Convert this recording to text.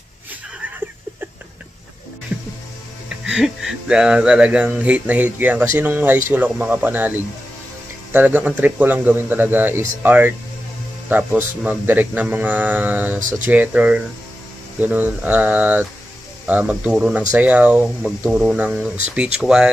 Na talagang hate na hate ko yan. Kasi nung high school ako, mga kapanalig, talagang ang trip ko lang gawin talaga is art, tapos mag-direct ng mga sa theater, ganun, at magturo ng sayaw, magturo ng speech choir.